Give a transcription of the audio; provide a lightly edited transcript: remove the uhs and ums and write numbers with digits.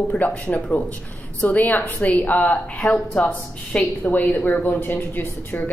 Co-production approach. So they actually helped us shape the way that we were going to introduce the tour.